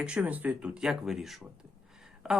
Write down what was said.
Якщо він стоїть тут, як вирішувати? А